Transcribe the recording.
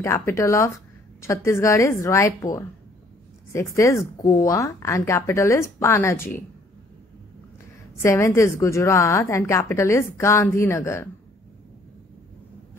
Capital of Chhattisgarh is Raipur. Sixth is Goa and capital is Panaji. Seventh is Gujarat and capital is Gandhinagar.